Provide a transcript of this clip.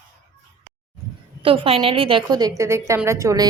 তো ফাইনালি দেখো, দেখতে দেখতে আমরা চলে